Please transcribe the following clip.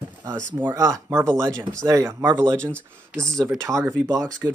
Some more, Marvel Legends. There you go, Marvel Legends. This is a photography box, good.